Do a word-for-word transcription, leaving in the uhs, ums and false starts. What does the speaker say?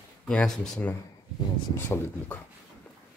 Ja sam se na, ja sam solid Luka.